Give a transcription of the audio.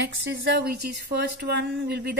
Next is the which is first one will be.